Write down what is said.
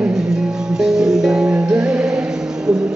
El baile de.